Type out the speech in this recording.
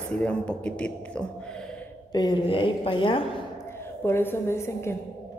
Sí ve un poquitito, pero de ahí para allá, por eso me dicen que